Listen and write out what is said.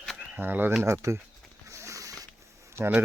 ആളതിനകത്ത് ഞാനൊരു.